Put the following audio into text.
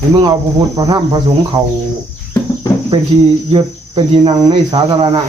ให้มึงเอาพระพุทธพระธรรมพระสงฆ์เขา เป็นที่ยึดเป็นที่นั่งในสาธารณะ